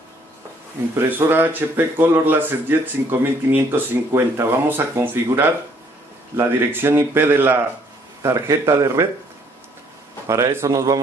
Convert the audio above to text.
Impresora HP Color LaserJet 5550. Vamos a configurar la dirección IP de la tarjeta de red. Para eso nos vamos